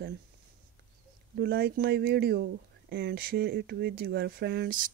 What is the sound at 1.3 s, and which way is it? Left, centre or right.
Speech, right.